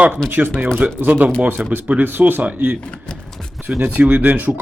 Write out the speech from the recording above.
Ну, чесно, я вже задовбався без пилісоса і сьогодні цілий день шукав.